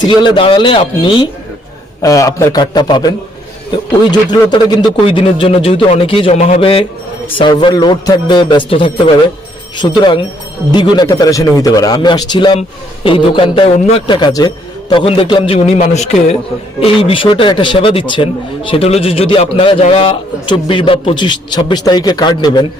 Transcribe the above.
সিরিয়ালে দাঁড়ালে আপনি আপনার কার্ডটা পাবেন। তো ওই জটিলতাটা কিন্তু কই দিনের জন্য, যেহেতু অনেকেই জমা হবে, সার্ভার লোড থাকবে, ব্যস্ত থাকতে পারে, সুতরাং দ্বিগুণ একটা প্যারেশানি হইতে পারে। আমি আসছিলাম এই দোকানটায় অন্য একটা কাজে, তখন দেখলাম যে উনি মানুষকে এই বিষয়টা একটা সেবা দিচ্ছেন। সেটা হলো যে যদি আপনারা যারা 24 বা 25, 26 তারিখে কার্ড নেবেন।